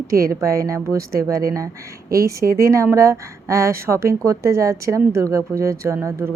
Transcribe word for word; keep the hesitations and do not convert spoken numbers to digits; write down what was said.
টের পাই না, বুঝতে পারি না। এই সেদিন আমরা শপিং করতে যাচ্ছিলাম দুর্গাপুজোর জন্য। দুর্গা।